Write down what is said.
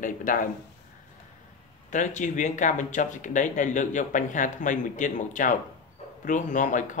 តីផ្ដើម។ ត្រូវជៀសវាងការបញ្ចប់សេចក្តីដែលលើកយកបញ្ហាថ្មីមួយទៀតមកចោទ ព្រោះនាំឲ្យខ